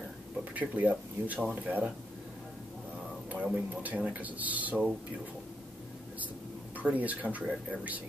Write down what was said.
But particularly up in Utah, Nevada, Wyoming, Montana, because it's so beautiful. It's the prettiest country I've ever seen.